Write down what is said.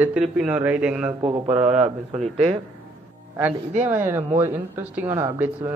திருப்பி இன்னொரு ரைடு எங்கன்னா போக போகிறாரா அப்படின்னு சொல்லிட்டு. அண்ட் இதே மாதிரி மோர் இன்ட்ரெஸ்டிங்கான அப்டேட்ஸ்.